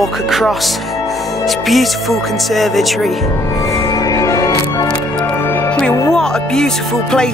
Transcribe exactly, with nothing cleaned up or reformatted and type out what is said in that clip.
Walk across this beautiful conservatory. I mean, what a beautiful place.